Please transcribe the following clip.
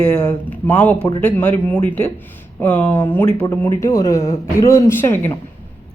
மாவை போட்டுட்டு இது மாதிரி மூடி போட்டு மூடிட்டு ஒரு 20 நிமிஷம் வைக்கணும்.